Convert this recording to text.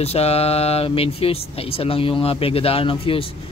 Sa main fuse, na isa lang yung pinagdadaanan ng fuse.